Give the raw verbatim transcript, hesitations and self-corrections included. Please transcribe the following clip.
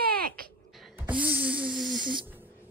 Zzz.